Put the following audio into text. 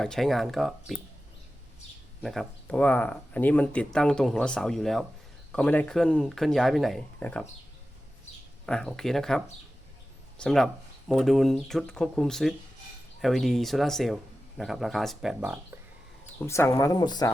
ากใช้งานก็ปิด นะครับ เพราะว่าอันนี้มันติดตั้งตรงหัวเสาอยู่แล้ว ก็ไม่ได้เคลื่อนย้ายไปไหนนะครับ อ่ะโอเคนะครับ สำหรับโมดูลชุดควบคุมสวิตช์ LED Solar Cell นะครับราคา 18 บาท ผมสั่งมาทั้งหมด